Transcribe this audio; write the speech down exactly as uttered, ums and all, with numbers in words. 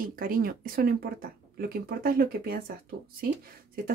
Cariño, eso no importa. Lo que importa es lo que piensas tú, ¿sí? Si estás